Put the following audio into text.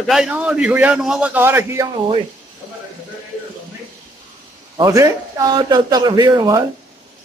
Acá y no, dijo, ya no voy a acabar aquí, ya me voy. ¿Oh, sí? No, está re frío nomás.